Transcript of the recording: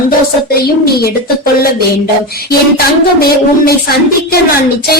சந்தோஷத்தையும் நீ எடுத்துக்கொள்ள வேண்டும். என் தங்கமே, உன்னை சந்திக்க நான் நிச்சயம்.